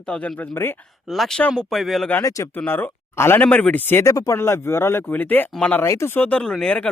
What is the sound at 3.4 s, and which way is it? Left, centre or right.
Speech, left.